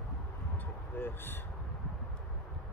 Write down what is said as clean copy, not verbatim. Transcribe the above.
Take this.